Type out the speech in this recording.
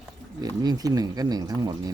เด่นวิ่งที่1ก็1ทั้งหมดนี้